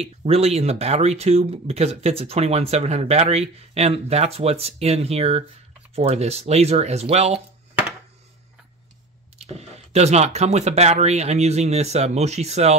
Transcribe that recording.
Really in the battery tube because it fits a 21700 battery, and that's what's in here for this laser as well. Does not come with a battery. I'm using this Moshicell